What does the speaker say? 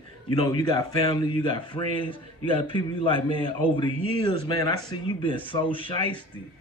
You know, you got family, you got friends, you got people you like, man, over the years, man, I see you been so shiesty.